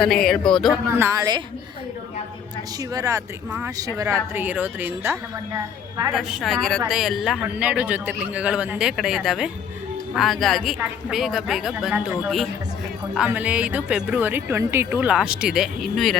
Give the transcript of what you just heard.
ಅಂತಲೇ ಹೇಳ್ಬೋದು. ನಾಳೆ ಶಿವರಾತ್ರಿ, ಮಹಾಶಿವರಾತ್ರಿ ಇರೋದ್ರಿಂದ ರಶ್ ಆಗಿರುತ್ತೆ. ಎಲ್ಲ 12 ಜ್ಯೋತಿರ್ಲಿಂಗಗಳು ಒಂದೇ ಕಡೆ ಇದ್ದಾವೆ. ಹಾಗಾಗಿ ಬೇಗ ಬೇಗ ಬಂದು ಹೋಗಿ. ಆಮೇಲೆ ಇದು ಫೆಬ್ರವರಿ 22 ಲಾಸ್ಟ್ ಇದೆ, ಇನ್ನೂ ಇರುತ್ತೆ.